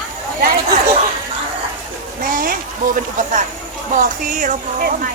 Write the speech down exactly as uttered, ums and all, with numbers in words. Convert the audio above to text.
ได้ค่ะ แม่โบเป็นอุปสรรคบอกสิเราพร้อม